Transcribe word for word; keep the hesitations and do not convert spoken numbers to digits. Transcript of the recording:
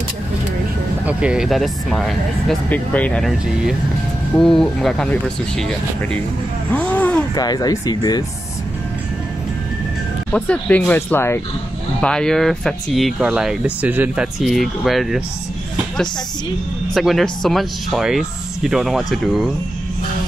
Refrigeration. Okay, that is smart. That's big brain energy. Ooh, oh my god, I can't wait for sushi. I'm ready. Guys, are you seeing this? What's that thing where it's like buyer fatigue or like decision fatigue, where there's just, it's like when there's so much choice, you don't know what to do.